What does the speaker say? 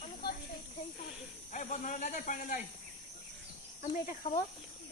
আমি এটা খাবো।